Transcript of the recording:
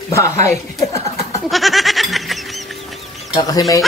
Bahay. Kasi may